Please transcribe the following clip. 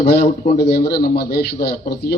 ಭಯ ಹುಟ್ಟುಕೊಂಡಿದೆ ಅಂದರೆ ನಮ್ಮ ದೇಶದ ಪ್ರತಿಯೊಬ್ಬ.